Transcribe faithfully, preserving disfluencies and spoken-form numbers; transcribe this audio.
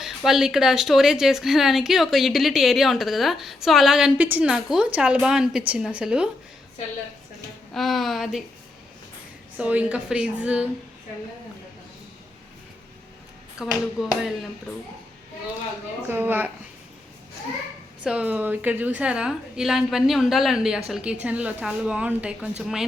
వాళ్ళు ఇక్కడ స్టోరేజ్ చేసుకునే దానికి ఒక యూటిలిటీ ఏరియా ఉంటుంది కదా, సో అలాగ అనిపించింది నాకు, చాలా బాగా అనిపించింది అసలు. ఆ, అది. సో ఇంకా ఫ్రిడ్జ్, ఇంకా వాళ్ళు గోవా వెళ్ళినప్పుడు గోవా. సో ఇక్కడ చూసారా, ఇలాంటివన్నీ ఉండాలండి అసలు కిచెన్లో, చాలా బాగుంటాయి కొంచెం మైండ్.